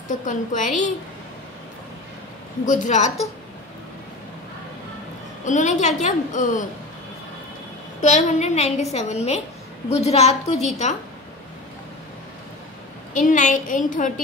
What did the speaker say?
The conquering Gujarat. उन्होंने क्या किया, 1297 में गुजरात को जीता। इन